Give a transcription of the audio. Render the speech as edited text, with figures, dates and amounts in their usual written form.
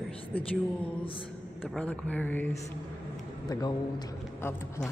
The jewels, the reliquaries, the gold of the